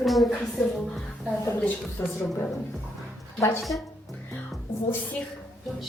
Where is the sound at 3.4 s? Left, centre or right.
Left.